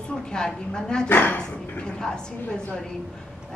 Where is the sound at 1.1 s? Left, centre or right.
Left.